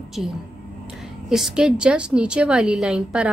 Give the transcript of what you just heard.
Chain. इसके just नीचे वाली लाइन पर।